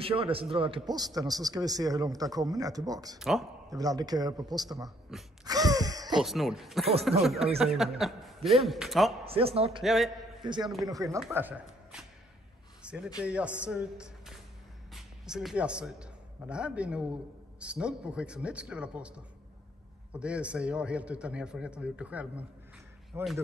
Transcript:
Kör det så drar jag till posten och så ska vi se hur långt det har kommit när jag är tillbaks. Ja. Jag vill aldrig köa på posten, va? Postnord. Postnord, ja, vi säger det. Grymt! Ja. Ses snart. Det gör vi. Ska vi se om det blir någon skillnad på det här. Ser lite jasso ut. Det ser lite jasso ut. Men det här blir nog snudd på skick som nytt skulle jag vilja påstå. Och det säger jag helt utan erfarenhet av att ha gjort det själv. Men jag var en